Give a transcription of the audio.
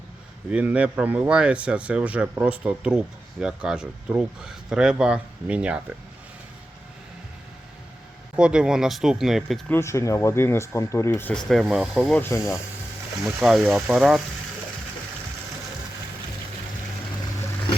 Він не промивається, це вже просто труп, як кажуть. Труп треба міняти. Входимо наступне підключення в один із контурів системи охолодження. Вмикаю апарат.